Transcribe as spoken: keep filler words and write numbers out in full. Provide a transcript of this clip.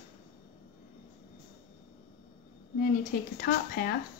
And then you take your top half.